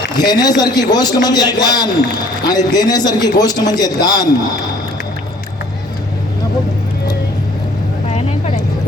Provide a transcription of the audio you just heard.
घेण्यासारखी गोष्ट म्हणजे ज्ञान आणि देण्यासारखी गोष्ट म्हणजे दान. पाया नाही पडायचं.